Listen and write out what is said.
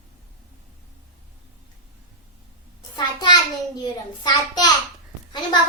Sahte annen diyorum. Sahte. Hani baba.